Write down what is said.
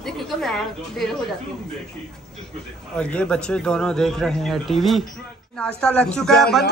देखिए तो मैं देर हो जाती हूँ। और ये बच्चे दोनों देख रहे हैं टीवी। नाश्ता लग चुका है, बंद।